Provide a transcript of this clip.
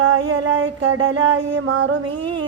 കായലായി കടലായി മാറുമീ.